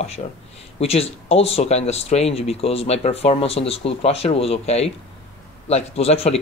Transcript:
Crusher, which is also kind of strange because my performance on the Skullcrusher was okay. Like, it was actually